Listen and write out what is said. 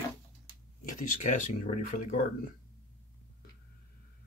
Get these castings ready for the garden.